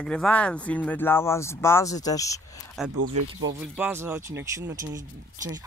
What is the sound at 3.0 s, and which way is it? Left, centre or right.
Speech, right.